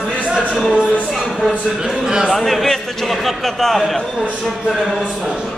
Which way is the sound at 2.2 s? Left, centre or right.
Centre.